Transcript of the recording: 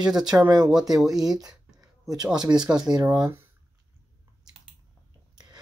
Determine what they will eat, which will also be discussed later on.